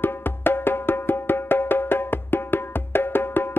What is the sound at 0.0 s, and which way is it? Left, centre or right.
Music, left.